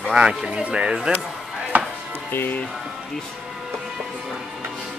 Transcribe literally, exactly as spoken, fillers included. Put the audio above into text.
Anche in inglese. E.